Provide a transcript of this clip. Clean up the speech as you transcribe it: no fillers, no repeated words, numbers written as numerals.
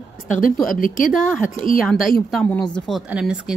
استخدمته قبل كده، هتلاقيه عند اي بتاع منظفات. أنا من اسكندرية.